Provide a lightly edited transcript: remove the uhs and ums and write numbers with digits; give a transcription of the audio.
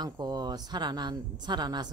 않고 살아나서.